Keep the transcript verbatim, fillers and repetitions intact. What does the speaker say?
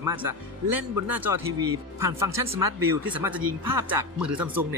มารถจะเล่นบนหน้าจอทีวี ผ่านฟังก์ชัน Smart View ที่สามารถจะยิงภาพจากมือถือซัมซุงเนี่ย